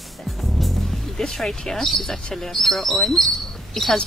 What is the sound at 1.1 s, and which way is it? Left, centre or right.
Speech, centre.